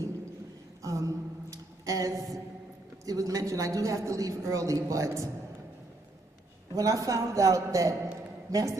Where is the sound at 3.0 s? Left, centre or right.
Right.